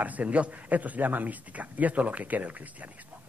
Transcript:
En Dios. Esto se llama mística y esto es lo que quiere el cristianismo.